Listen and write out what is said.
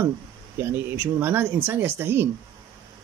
يعني مش من معناه الإنسان يستهين.